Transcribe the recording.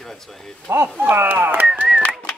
97. Hoppá!